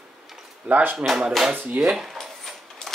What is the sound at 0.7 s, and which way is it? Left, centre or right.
Speech, right.